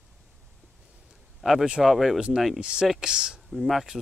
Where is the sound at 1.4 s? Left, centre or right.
Centre.